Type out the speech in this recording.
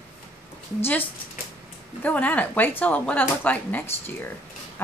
Just going at it. Wait till what I look like next year.